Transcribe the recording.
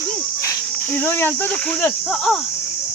Hero વેણતો તો ખુદ જ. હા.